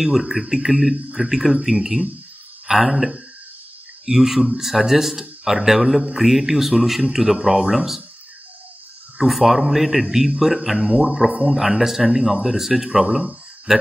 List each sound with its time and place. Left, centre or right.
0.0 s a man's voice: centre
9.2 s a man's voice: centre
10.9 s speech: right
11.1 s speech: centre
13.0 s speech: centre